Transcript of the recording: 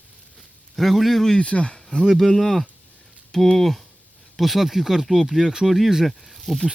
Регулюється глибина по посадці картоплі. Якщо ріже, опускається.